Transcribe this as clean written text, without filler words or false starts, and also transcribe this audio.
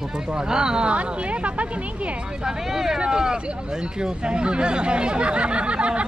हाँ। ऑन किया है पापा की नहीं किया है? Thank you, thank you very much.